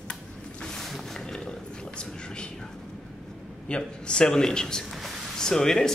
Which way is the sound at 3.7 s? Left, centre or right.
Centre.